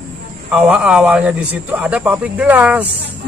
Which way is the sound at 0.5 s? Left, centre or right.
Centre.